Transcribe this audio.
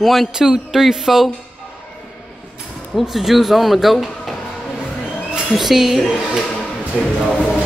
1, 2, 3, 4. Booster juice on the go. You see it?